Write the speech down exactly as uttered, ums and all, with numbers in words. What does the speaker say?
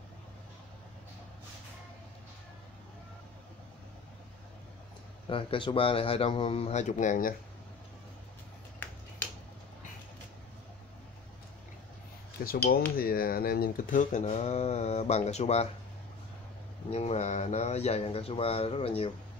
Rồi, cây số ba này hai trăm hai mươi ngàn nha. Cây số bốn thì anh em nhìn kích thước thì nó bằng cây số ba, nhưng mà nó dày hơn cây số ba rất là nhiều.